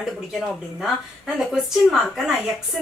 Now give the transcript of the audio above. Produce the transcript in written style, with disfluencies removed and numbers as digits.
கண்டுபிடிக்கணும் அப்படின்னா அந்த கொஸ்டின் மார்க்கை நான் எக்ஸ்.